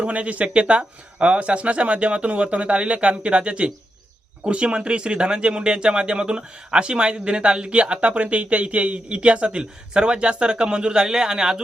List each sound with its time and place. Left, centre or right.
0.0 s speech: right; by 11.6 s centre